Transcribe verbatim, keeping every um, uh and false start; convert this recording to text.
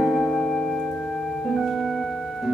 (no speech)